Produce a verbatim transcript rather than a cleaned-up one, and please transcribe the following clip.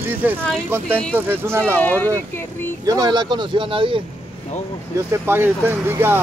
Felices, muy contentos, sí, es una labor. Qué rico. Yo no se la he conocido a nadie. No, Dios te pague, Dios te bendiga.